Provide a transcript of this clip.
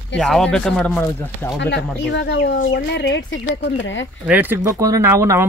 ಯಾವಾಗ ಬೇಕಾದ್ರೆ ಮೇಡಮ್ ಮಾಡೋದು, ಯಾವಾಗ ಬೇಕಾದ್ರೆ ಮಾಡ್ಬೋದು. ಇವಾಗ ಒಳ್ಳೆ ರೇಟ್ ಸಿಗ್ಬೇಕು ಅಂದ್ರೆ? ರೇಟ್ ಸಿಗ್ಬೇಕು ಅಂದ್ರೆ ನಾವು.